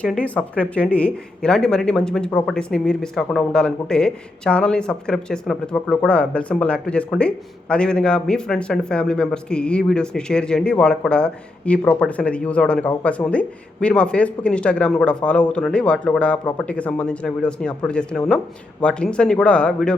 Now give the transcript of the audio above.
చేయండి, సబ్స్క్రైబ్ చేయండి. ఇలాంటి మరిన్ని మంచి మంచి ప్రాపర్టీస్ని మీరు మిస్ కాకుండా ఉండాలనుకుంటే ఛానల్ని సబ్స్క్రైబ్ చేసుకున్న ప్రతి ఒక్కరు కూడా bell symbol active చేసుకోండి. అదేవిధంగా మీ friends and family మెంబర్స్కి ఈ వీడియోస్ని షేర్ చేయండి. వాళ్ళకి కూడా ఈ ప్రాపర్టీస్ అనేది యూజ్ అవడానికి అవకాశం ఉంది. మీరు మా ఫేస్బుక్, ఇన్స్టాగ్రామ్ను కూడా ఫాలో అవుతుండండి. వాటిలో కూడా ప్రాపర్టీకి సంబంధించిన వీడియోస్ని అప్లోడ్ చేస్తూనే ఉన్నాం. వాటి లింక్స్ అన్ని కూడా వీడియో.